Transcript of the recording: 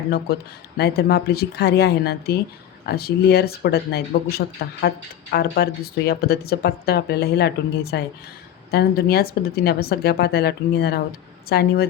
नकोत, नाहीतर मग आपली जी खारी आहे ना ती अशी लेयर्स पडत नाहीत. बघू शकता हात आरपार दिसतो, या पद्धतीचं पातळ आपल्याला हे लाटून घ्यायचं आहे. त्यानंतर याच पद्धतीने आपण सगळ्या पात्या लाटून घेणार आहोत. चाळणीवर.